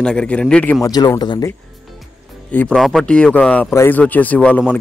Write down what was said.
నగర్కి రెండింటికి మధ్యలో ఉంటుందండి. ఈ ప్రాపర్టీ యొక్క ప్రైస్ వచ్చేసి వాళ్ళు మనకి